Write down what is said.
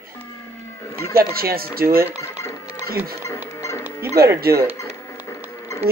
If you've got the chance to do it, you better do it.